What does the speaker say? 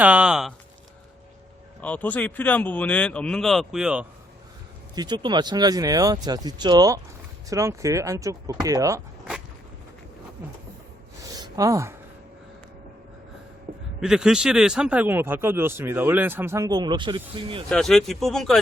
도색이 필요한 부분은 없는 것 같고요. 뒤쪽도 마찬가지네요. 자, 뒤쪽 트렁크 안쪽 볼게요. 아, 밑에 글씨를 380으로 바꿔두었습니다. 원래는 330 럭셔리 프리미엄. 자, 제 뒷부분까지.